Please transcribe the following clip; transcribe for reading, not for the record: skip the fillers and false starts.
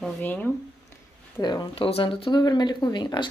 Com vinho. Então, tô usando tudo vermelho com vinho. Acho